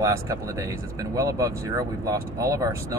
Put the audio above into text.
Last couple of days. It's been well above zero. We've lost all of our snow.